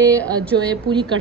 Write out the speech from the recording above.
जो है पूरी।